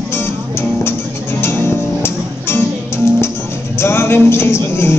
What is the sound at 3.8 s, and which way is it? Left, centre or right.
Music, left.